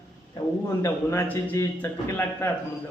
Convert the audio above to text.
त्या ऊन, त्या उन्हाचे जे चटके लागतात, मग.